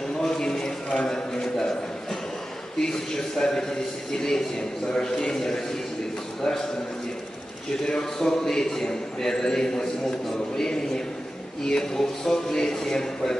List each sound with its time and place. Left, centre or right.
0.2 s a sound: centre
2.8 s a man's voice: centre
7.8 s a man's voice: centre